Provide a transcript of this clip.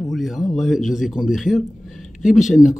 ليها الله يجازيكم بخير، غير باش انكم.